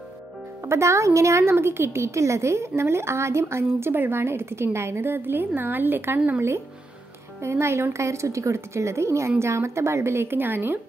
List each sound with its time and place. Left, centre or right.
0.7 s a woman's voice: right
7.4 s a woman's voice: right